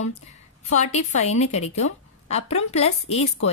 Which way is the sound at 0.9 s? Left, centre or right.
Centre.